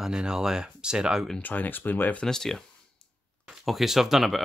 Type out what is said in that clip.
And then I'll set it out and try and explain what everything is to you. Okay, so I've done a bit